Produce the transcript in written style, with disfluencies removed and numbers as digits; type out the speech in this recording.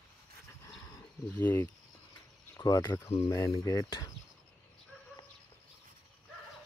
ये क्वार्टर का main gate.